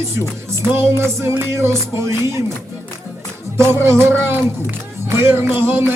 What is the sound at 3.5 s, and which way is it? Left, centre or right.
Music, right.